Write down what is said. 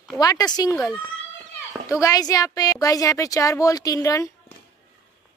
What a single. तो guys यहाँ पे 4 बॉल 3 रन।